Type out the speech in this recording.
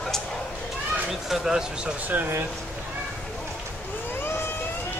צמיד חדש ושרשרת.